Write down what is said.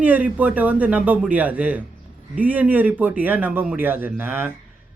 ரிப்போர்ட்டை வந்து நம்ப முடியாது. டிஎன்ஏ ரிப்போர்ட் ஏன் நம்ப முடியாதுன்னா,